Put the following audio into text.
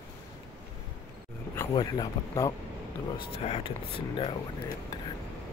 الاخوان حنا هبطنا دابا الساعة كنتسناو هنايا ال train.